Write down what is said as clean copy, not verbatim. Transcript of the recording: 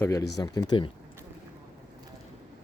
Stawiali z zamkniętymi.